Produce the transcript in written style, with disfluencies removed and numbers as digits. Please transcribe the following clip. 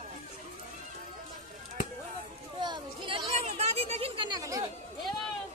दादी देखिन कन्या।